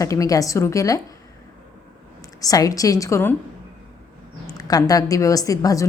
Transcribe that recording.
मी gas सुरू केला आहे. साईड चेंज करून कांदा अगदी व्यवस्थित भाजून.